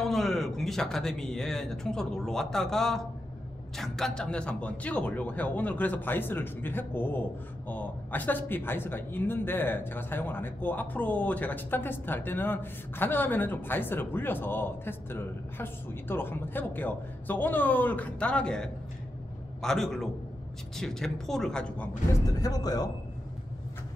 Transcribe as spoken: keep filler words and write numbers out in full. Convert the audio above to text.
오늘 군기시 아카데미에 청소로 놀러 왔다가 잠깐 짬내서 한번 찍어 보려고 해요. 오늘 그래서 바이스를 준비를 했고, 어, 아시다시피 바이스가 있는데 제가 사용을 안 했고, 앞으로 제가 집단 테스트 할 때는 가능하면은 좀 바이스를 물려서 테스트를 할 수 있도록 한번 해볼게요. 그래서 오늘 간단하게 마루이 글록 십칠 젠 포를 가지고 한번 테스트를 해볼 거예요.